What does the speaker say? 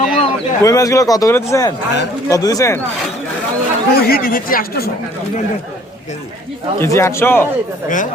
কই মাছগুলো কত করে দিছেন? কত দিছেন? কেজি 800।